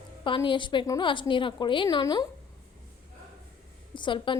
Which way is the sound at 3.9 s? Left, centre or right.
Centre.